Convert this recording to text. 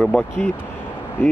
Рыбаки.